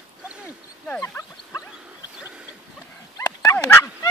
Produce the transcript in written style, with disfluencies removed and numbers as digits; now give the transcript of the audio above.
Of niet? Nee. Nee.